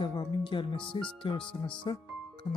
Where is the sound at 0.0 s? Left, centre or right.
Centre.